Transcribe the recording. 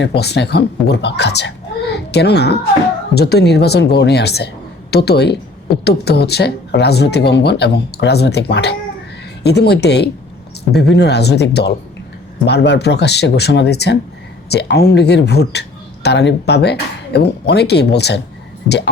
প্রশ্ন এখন ঘুরপাক খাচ্ছে। কেননা যতই নির্বাচন ঘনিয়ে আসছে ততই উত্তপ্ত হচ্ছে রাজনৈতিক অঙ্গন এবং রাজনৈতিক মাঠে। ইতিমধ্যেই বিভিন্ন রাজনৈতিক দল বারবার প্রকাশ্যে ঘোষণা দিচ্ছেন যে আওয়ামী লীগের ভোট তারা পাবে এবং অনেকেই বলছেন যে।